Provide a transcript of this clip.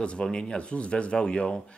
Zwolnienia ZUS wezwał ją.